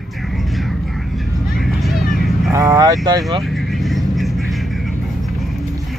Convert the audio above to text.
Alright, thanks, man.